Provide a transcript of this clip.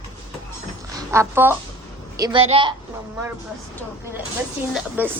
അപ്പോൾ ഇവരെ നമ്മൾ ബസ് സ്റ്റോപ്പിൽ ബസ്.